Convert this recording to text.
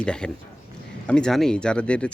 দেখেন, আমি জানি যাদের।